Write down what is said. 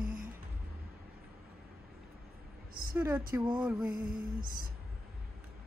See that you always.